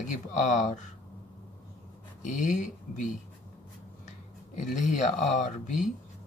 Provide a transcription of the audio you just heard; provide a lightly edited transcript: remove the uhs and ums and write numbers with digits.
أجيب R A B اللي هي R B.